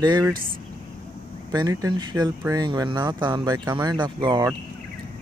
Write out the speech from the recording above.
David's penitential praying when Nathan, by command of God,